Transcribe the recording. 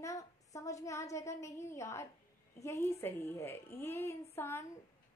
ना समझ में आ जाएगा, नहीं यार यही सही है, ये इंसान।